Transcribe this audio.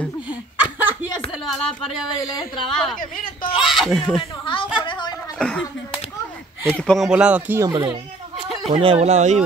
Ya se lo jalaba para arriba y le destrababa. Porque miren, todos enojados, por eso hoy nos andamos de cosas. Es que pongan volado aquí, hombre. Poné volado ahí.